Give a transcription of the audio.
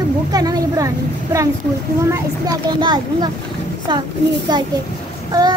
Book है ना मेरी पुरानी पुरानी स्कूल की, वो मैं इसलिए आके डाल दूँगा साफ नीट करके। और।